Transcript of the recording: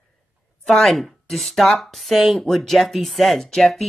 Fine, just stop saying what Jeffy says. Jeffy